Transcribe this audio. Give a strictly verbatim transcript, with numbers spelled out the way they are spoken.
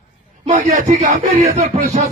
मग याची गांभीर्य जर प्रशासन.